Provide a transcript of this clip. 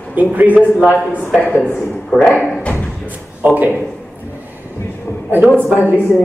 Increases life expectancy, correct? Okay. I know it's bad listening.